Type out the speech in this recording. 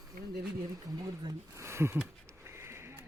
தெரியுது, எதுக்கு கம்பு கொடுத்தாங்க.